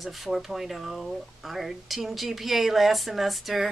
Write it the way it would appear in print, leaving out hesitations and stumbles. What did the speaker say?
A 4.0. Our team GPA last semester.